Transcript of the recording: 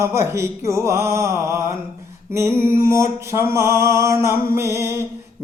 വഹിക്കുവാൻ നിൻ മോക്ഷമാണമ്മേ.